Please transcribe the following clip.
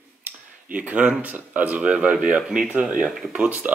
Ihr könnt, also weil ihr habt Miete, ihr habt geputzt,